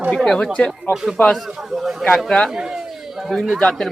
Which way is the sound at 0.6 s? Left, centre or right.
Left.